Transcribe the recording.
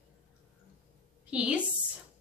Peace.